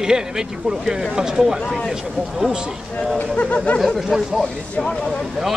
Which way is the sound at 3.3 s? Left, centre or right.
Left.